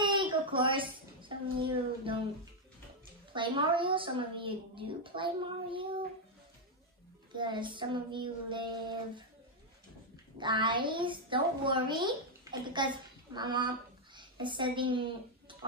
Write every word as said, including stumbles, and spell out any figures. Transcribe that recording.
Of course, some of you don't play Mario, some of you do play Mario. Because some of you live. Guys, don't worry, because my mom is sending.